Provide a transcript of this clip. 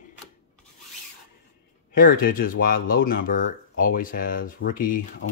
Heritage is why low number always has rookie.